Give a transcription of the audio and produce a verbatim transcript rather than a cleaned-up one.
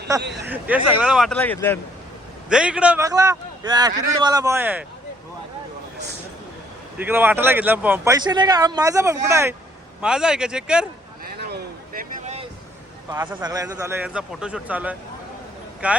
हे सगळ्यांना वाटायला घेतल्या. दे इकडं बघला, ॲटिट्यूड वाला बॉय आहे. इकडं वाटायला घेतला. पंप पैसे नाही का? माझा पंप कुठं आहे? माझा आहे का? चेक कर. असा सगळा यांचा चालू आहे, यांचा फोटोशूट चालू आहे. काय?